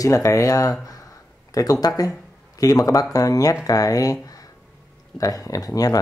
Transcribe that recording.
Chính là cái công tắc ấy. Khi mà các bác nhét cái đây, em sẽ nhét vào.